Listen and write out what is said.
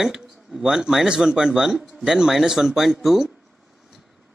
1 -1.1, then -1.2.